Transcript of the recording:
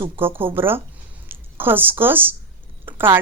सुकं खोबरं, खसखस, काळी.